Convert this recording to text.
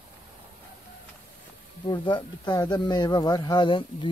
Burada bir tane de meyve var. Halen.